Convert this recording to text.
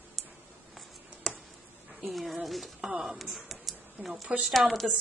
And, you know, push down with the